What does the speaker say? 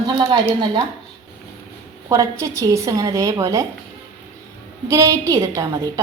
നിർബന്ധമുള്ള കാര്യമൊന്നുമല്ല. കുറച്ച് ചീസ് ഇങ്ങനെ ഇതേപോലെ ഗ്രേറ്റ് ചെയ്തിട്ടാൽ മതി കേട്ടോ.